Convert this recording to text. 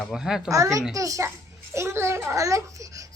হ্যাঁ, তোমাকে নিয়ে। অনেক ইংলিশ অনেক।